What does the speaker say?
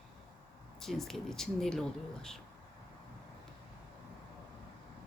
Cins kedi için deli oluyorlar.